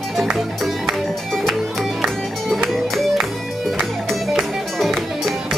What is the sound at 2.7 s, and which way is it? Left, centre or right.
Music, centre.